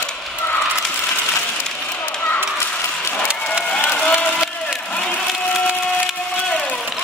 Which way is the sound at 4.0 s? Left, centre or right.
Left.